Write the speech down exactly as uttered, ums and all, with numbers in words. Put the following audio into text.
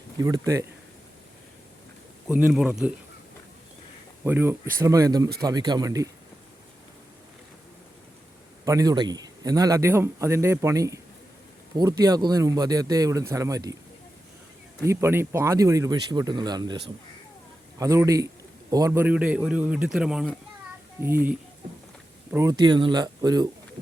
ഇവിടുത്തെ കുന്നിൻ പുറത്ത് ഒരു വിശ്രമ കേന്ദ്രം സ്ഥാപിക്കാൻ വേണ്ടി പണി തുടങ്ങി. എന്നാൽ അദ്ദേഹം അതിന്റെ പണി പൂർത്തിയാക്കുന്നതിന് മുമ്പ് അദ്ദേഹത്തെ ഇവിടെ സ്ഥലം മാറ്റി. ഈ പണി പാതി വഴിയിൽ ഉപേക്ഷിക്കപ്പെട്ടു എന്നുള്ളതാണ് രസം. അതോടുകൂടി ഓർബറിയുടെ ഒരു വിഡ്ഢിത്തരമാണ് ഈ പ്രവൃത്തി എന്നുള്ള ഒരു.